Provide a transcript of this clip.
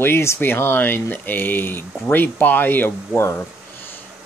Leaves behind a great body of work.